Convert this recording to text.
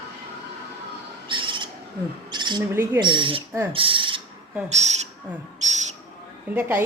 ഇന്ന് വിളിക്കുകയാണ് ഇരുന്ന്. ആ ആ ആ എന്റെ കൈ.